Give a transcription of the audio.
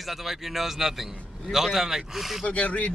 Not to wipe your nose, nothing. The whole time, like, People can read.